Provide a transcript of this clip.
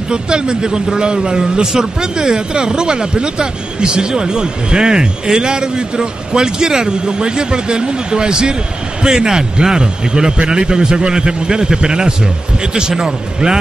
Totalmente controlado el balón, lo sorprende desde atrás, roba la pelota y se lleva el golpe. Sí. El árbitro, cualquier árbitro en cualquier parte del mundo te va a decir penal. Claro, y con los penalitos que sacó en este mundial, este penalazo. Esto es enorme. Claro.